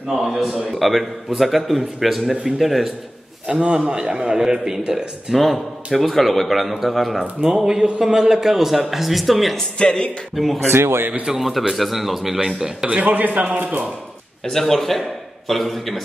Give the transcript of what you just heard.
No, yo soy. A ver, pues saca tu inspiración de Pinterest. Ah, no, ya me valió el Pinterest. No, sí, búscalo, güey, para no cagarla. No, güey, yo jamás la cago. O sea, ¿has visto mi aesthetic de mujer? Sí, güey, he visto cómo te vestías en el 2020. Ese Jorge está muerto. ¿Ese Jorge? Fue el Jorge que me